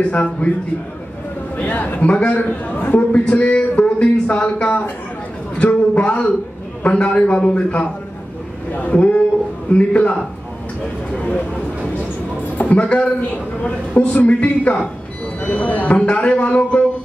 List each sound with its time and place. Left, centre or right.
0.0 s a man's voice: left
1.6 s a man's voice: left
5.6 s a sound: left
6.8 s a man's voice: left
11.1 s a sound: left
12.5 s a man's voice: left